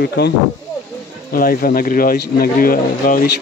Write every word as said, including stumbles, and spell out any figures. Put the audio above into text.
Live'a nagrywaliśmy.